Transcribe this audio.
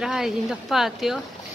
A distintos patios.